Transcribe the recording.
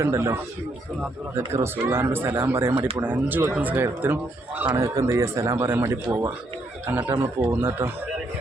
ഉണ്ടല്ലോ, ഇതൊക്കെ റസൂലുള്ളാഹിനോട് സലാം പറയാൻ വേണ്ടി പോകണം. 5 വക്തം നിസ്കാരത്തിനും ആണുങ്ങൾക്ക് എന്ത് ചെയ്യുക, സലാം പറയാൻ വേണ്ടി പോവുക. അങ്ങോട്ട് നമ്മൾ പോകുന്ന കേട്ടോ.